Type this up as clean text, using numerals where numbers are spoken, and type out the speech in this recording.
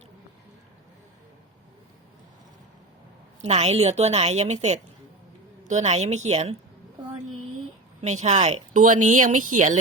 ไหนเหลือตัวไหนยังไม่เสร็จ ตัวไหนยังไม่เขียน ตัวนี้ ไม่ใช่ ตัวนี้ยังไม่เขียนเลย